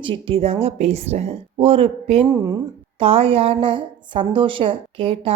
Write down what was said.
City தாங்க பேசுகிறேன். ஒரு பெண் தாயான சந்தோஷ கேட்டா.